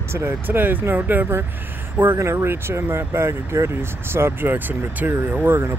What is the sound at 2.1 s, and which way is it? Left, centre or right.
Speech, right.